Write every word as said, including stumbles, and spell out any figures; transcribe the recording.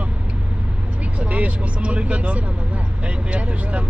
Sa D S, kung tumuloy ka doon, kay Kuya Tristan.